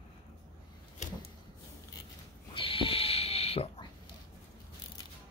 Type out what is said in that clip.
So.